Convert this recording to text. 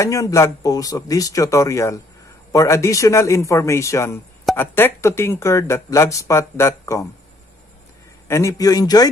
Companion blog post of this tutorial for additional information at tech2tinker.blogspot.com. And if you enjoyed